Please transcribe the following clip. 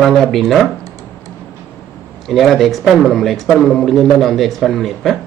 அப்படின்னா என்னால் அதை எக்ஸ்பேண்ட் பண்ண முடியல. எக்ஸ்பேண்ட் பண்ண முடிஞ்சிருந்தால் நான் வந்து எக்ஸ்பேண்ட் பண்ணியிருப்பேன்.